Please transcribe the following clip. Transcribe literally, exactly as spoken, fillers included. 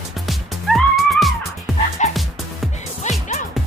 Ah! Wait, no.